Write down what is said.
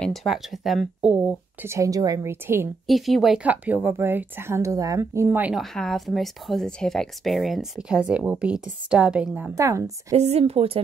interact with them or to change your own routine. If you wake up your Robbo to handle them, you might not have the most positive experience because it will be disturbing them. Sounds. This is important.